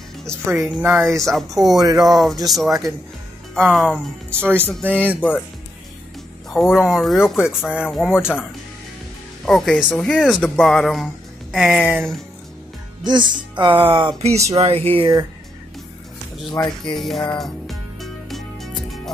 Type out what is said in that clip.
It's pretty nice. I pulled it off just so I can show you some things, but hold on real quick, fam. One more time. Okay, so here's the bottom, and this piece right here, which is like a